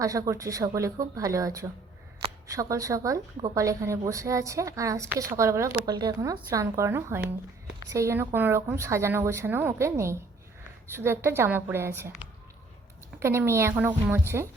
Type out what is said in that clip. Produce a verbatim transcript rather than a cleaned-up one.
আশা করছি সকলে খুব ভালো আছো। সকাল সকাল গোপাল এখানে বসে আছে, আর আজকে সকালবেলা গোপালকে এখনও স্নান করানো হয়নি, সেই জন্য কোনো রকম সাজানো গোছানো ওকে নেই, শুধু একটা জামা পরে আছে। এখানে মেয়ে এখনও ঘুমোচ্ছে।